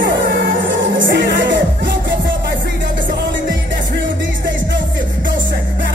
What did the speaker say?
See, I go loco for my freedom. It's the only thing that's real these days. No fear, no shame.